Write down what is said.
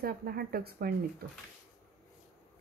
आपला हा Tux point निघतो.